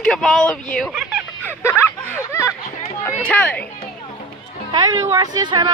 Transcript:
Of all of you. Tyler, have you watched this?